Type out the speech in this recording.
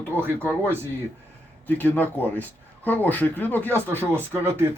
Трохи корозії тільки на користь. Хороший клинок, ясно, що його скоротити.